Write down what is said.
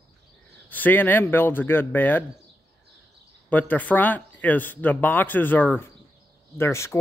C&M builds a good bed, but the front is, the boxes are, they're square.